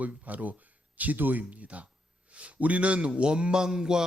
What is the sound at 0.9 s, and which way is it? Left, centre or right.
Speech, right.